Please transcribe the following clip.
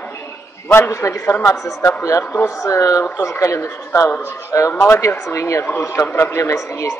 Вальгусная деформация стопы, артроз тоже коленных суставов, малоберцевый нерв, тоже там проблема, если есть.